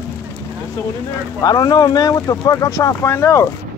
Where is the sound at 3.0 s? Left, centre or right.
Left.